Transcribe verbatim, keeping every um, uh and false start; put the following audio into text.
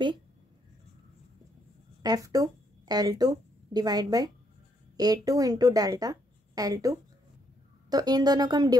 P F two L two divide by A two into delta L two. तो इन दोनों को हम।